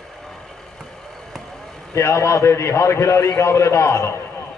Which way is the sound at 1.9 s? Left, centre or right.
Left.